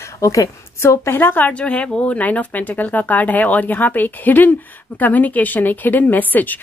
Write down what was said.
Okay, सो पहला card जो है वो 9 ऑफ पेंटिकल का कार्ड है और यहाँ पे एक हिडन कम्युनिकेशन, एक हिडन मैसेज।